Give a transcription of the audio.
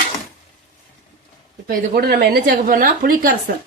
இப்போ இது கூட நம்ம என்ன சேர்க்க போறோம்னா புளிக்கரைசல்.